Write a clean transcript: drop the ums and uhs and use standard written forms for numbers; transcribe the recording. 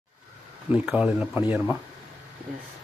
இன்னைக்கு காலையில் பணியாரமா? எஸ்.